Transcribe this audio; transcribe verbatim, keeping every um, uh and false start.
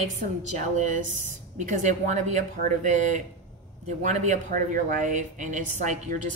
Makes them jealous because they want to be a part of it. They want to be a part of your life. And it's like you're just